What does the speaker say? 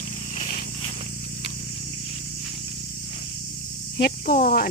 เห็ดกอ